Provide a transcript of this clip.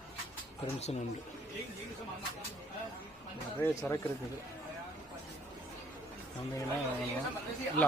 Crimson உண்டு. நிறைய சரக்கு இருக்குது. வந்தீங்கன்னா வாங்கலாம். இல்லை.